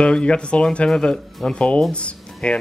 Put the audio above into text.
So you got this little antenna that unfolds, and